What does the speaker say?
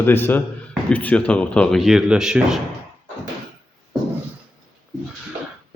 Isə 3 yataq otağı yerləşir.